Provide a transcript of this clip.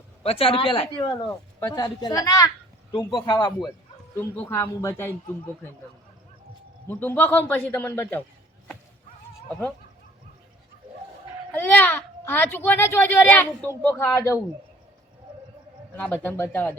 50 રૂપિયા લાય. 50 રૂપિયા લાય. સોના. ટૂંપો ખાવા આબુ હોય. ટૂંપો ખા, હું બચાવીને ટૂંપો ખાઈને તમને, હું ટૂંપો ખાઉં પછી તમને બચાવું. બરાબર? અલ્યા, આ ચૂકોને જોજો રે. હું ટૂંપો ખાવા જઉં અને આ બધાને બચાવવા.